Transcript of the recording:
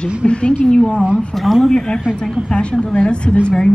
In thanking you all for all of your efforts and compassion that led us to this very